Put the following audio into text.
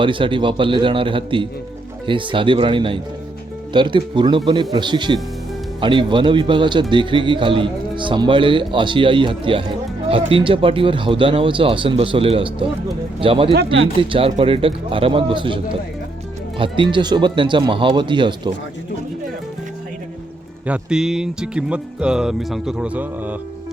सवारीसाठी वापरले जाणारे हत्ती हे साधे प्राणी नाहीत, तर ते पूर्णपणे प्रशिक्षित आणि वन विभागाच्या देखरेखीखाली सांभाळलेले आशियाई हत्ती आहेत. हत्तींच्या पाठीवर हौदा नावाचं आसन बसवलेलं असतं, ज्यामध्ये 3 ते 4 पर्यटक आरामात बसू शकतात. हत्तींच्या सोबत त्यांचा महावतही असतो. या हत्तींची किंमत मी सांगतो थोडंसं.